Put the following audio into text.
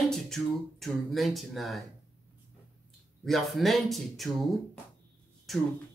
92 to 99. We have 92 to